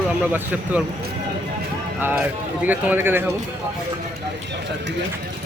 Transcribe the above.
আমরা বাসে চাপতে পারবো। আর এদিকে তোমাদেরকে দেখাবো চারদিকে।